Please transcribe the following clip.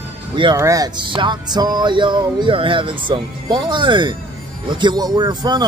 We are at Shoptaw, y'all. We are having some fun. Look at what we're in front of.